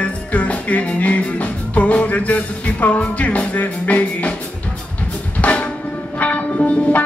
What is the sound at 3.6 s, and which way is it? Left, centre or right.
Music, left.